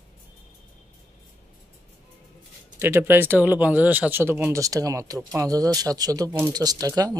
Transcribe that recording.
তো এটা প্রাইসটা হলো 5750 টাকা মাত্র, 5750 টাকা।